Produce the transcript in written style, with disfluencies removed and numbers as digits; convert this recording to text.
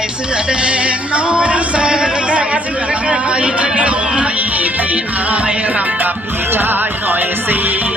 เสื้อแดงน้องแสงใส่เสื้อลายเอาให้พี่อายรำกับพี่ชายหน่อยสิ